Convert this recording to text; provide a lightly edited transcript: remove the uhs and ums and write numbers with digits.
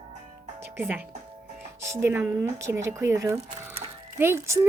Çok güzel. Şimdi ben bunu kenara koyuyorum. Ve içinden